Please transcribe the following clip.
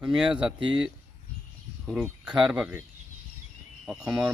অসমীয়া জাতি সুৰক্ষাৰ বাবে অসমৰ।